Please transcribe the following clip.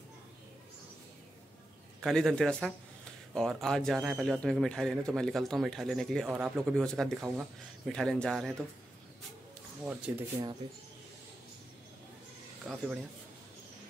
कल ही धनतेरस था और आज जाना है पहले बात तो मेरे को मिठाई लेने, तो मैं निकलता हूँ मिठाई लेने के लिए और आप लोग को भी हो सका दिखाऊंगा मिठाई लेने जा रहे हैं तो। और ये देखिए यहाँ पे काफ़ी बढ़िया।